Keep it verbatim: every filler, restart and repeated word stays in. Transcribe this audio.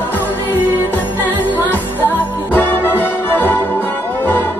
Need to hang my stocking.